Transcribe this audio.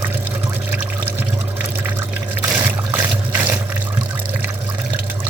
(no speech)